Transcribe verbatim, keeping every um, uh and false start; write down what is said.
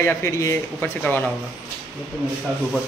या फिर ये ऊपर से करवाना होगा? ये तो मेरे ख्याल से ऊपर।